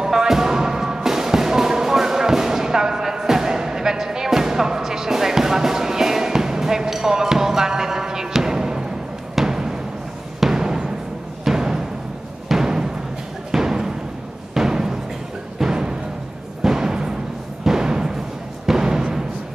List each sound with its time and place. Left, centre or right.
0.0 s music: centre
9.3 s a sound: centre
10.4 s music: centre
12.4 s timpani: centre
13.5 s music: centre